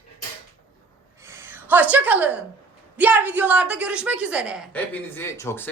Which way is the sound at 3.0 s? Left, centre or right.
Centre.